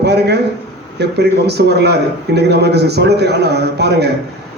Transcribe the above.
பாருங்க எப்படி வம்ச வரலாறு இன்னைக்கு நமக்கு சொல்றது. ஆனா பாருங்க,